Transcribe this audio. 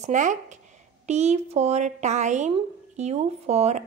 Snack, T for time, U for